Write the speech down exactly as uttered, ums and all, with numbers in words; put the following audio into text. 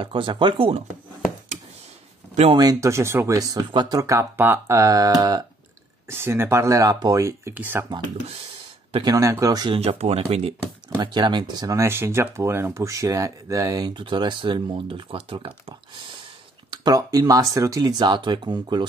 Qualcosa a qualcuno. Per il momento c'è solo questo, il quattro K, eh, se ne parlerà poi chissà quando, perché non è ancora uscito in Giappone, quindi non è chiaramente se non esce in Giappone non può uscire eh, in tutto il resto del mondo il quattro K. Però il master utilizzato è comunque lo